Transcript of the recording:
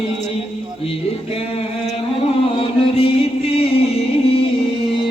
এ কেমন রীতি?